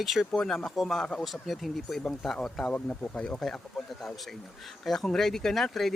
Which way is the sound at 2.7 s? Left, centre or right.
Left.